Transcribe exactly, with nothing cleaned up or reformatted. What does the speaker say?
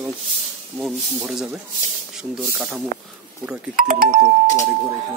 এবং মন ভরে যাবে। সুন্দর কাঠামো, পুরাকীর্তির মতো বাড়িঘর এখানে।